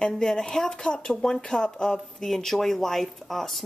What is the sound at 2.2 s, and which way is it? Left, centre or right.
Speech, centre.